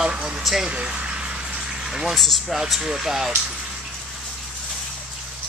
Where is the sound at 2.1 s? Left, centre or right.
Centre.